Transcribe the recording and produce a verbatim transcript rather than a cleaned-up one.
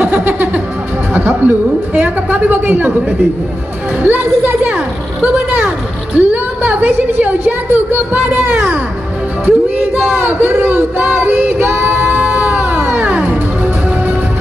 Akapndu? Eh, akap kami bage lah. Langsung saja, pemenang lomba fashion show jatuh kepada Duita Beru Tarigan.